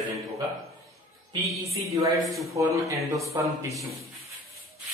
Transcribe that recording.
Present होगा। PEC divides to form endosperm tissue.